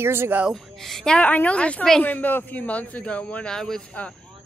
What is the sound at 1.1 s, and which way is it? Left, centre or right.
A man's voice, left.